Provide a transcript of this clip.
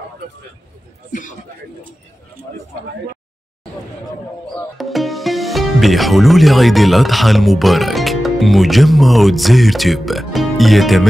بحلول عيد الأضحى المبارك، مجمع دزاير تيوب.